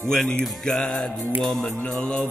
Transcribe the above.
When you've got woman all